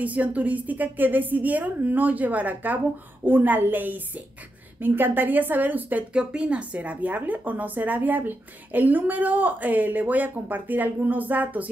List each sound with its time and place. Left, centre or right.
0.0 s speech: centre